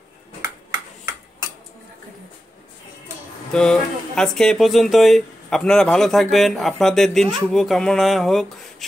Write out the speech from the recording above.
তো আজকে এ পর্যন্তই। আপনারা ভালো থাকবেন, আপনাদের দিন শুভ কামনা হোক।